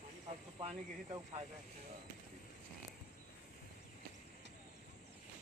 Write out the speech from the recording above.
अब तो पानी गिरही तो फायदा है।